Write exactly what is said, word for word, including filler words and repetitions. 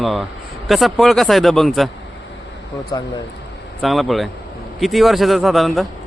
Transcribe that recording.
बाबा, कसा पळ कसा आहे दबंगचा? हो, चांगला आहे. चांगला पळ आहे. किती वर्षाचा साधारणतः?